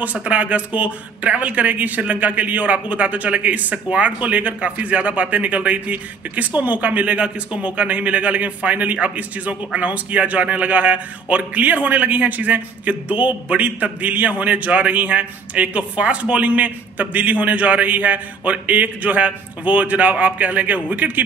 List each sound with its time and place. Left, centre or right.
0.0 s speech: right